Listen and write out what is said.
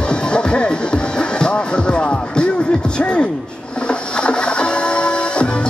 OK。さあ、それでは music change。